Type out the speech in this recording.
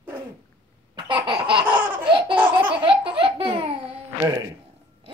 Hey.